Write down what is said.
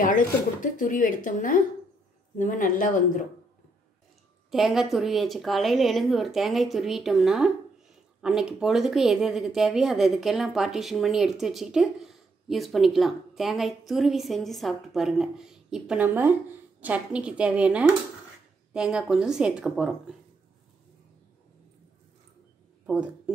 அழுத்தம் கொடுத்து துருவி எடுத்தோம்னா இந்த மாதிரி நல்லா வந்துடும். தேங்காய் துருவியாச்சு. காலையில் எழுந்து ஒரு தேங்காய் துருவிட்டோம்னா அன்னைக்கு பொழுதுக்கு எது எதுக்கு தேவையோ அதை எதுக்கெல்லாம் பார்ட்டிஷன் பண்ணி எடுத்து வச்சுக்கிட்டு யூஸ் பண்ணிக்கலாம். தேங்காய் துருவி செஞ்சு சாப்பிட்டு பாருங்கள். இப்போ நம்ம சட்னிக்கு தேவையான தேங்காய் கொஞ்சம் சேர்த்துக்க போகிறோம். போதும்.